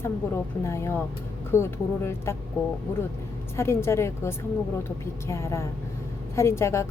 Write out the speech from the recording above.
3구로 분하여 그 도로를 닦고 무릇 살인자를 그 성읍으로 도피케 하라. 살인자가.